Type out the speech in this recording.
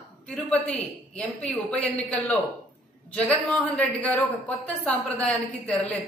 Tirupati MP ఉప ఎన్నికల్లో జగన్మోహన్ రెడ్డి గారు ఒక కొత్త సాంప్రదాయానికి తెరలేపారు.